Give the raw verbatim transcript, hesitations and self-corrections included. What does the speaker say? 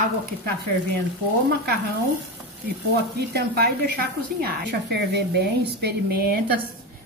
Água que tá fervendo, pôr o macarrão e pôr aqui, tampar e deixar cozinhar. Deixa ferver bem, experimenta.